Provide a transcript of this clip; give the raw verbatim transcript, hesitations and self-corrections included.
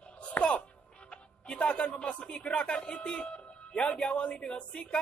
Stop. Kita akan memasuki gerakan inti yang diawali dengan sikap.